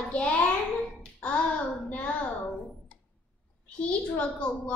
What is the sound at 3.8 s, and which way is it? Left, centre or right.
Speech, centre.